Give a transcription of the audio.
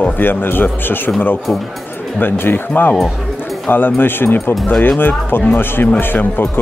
Wiemy, że w przyszłym roku będzie ich mało, ale my się nie poddajemy, podnosimy się po